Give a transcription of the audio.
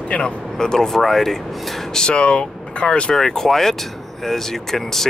You know, a little variety. So the car is very quiet, as you can see.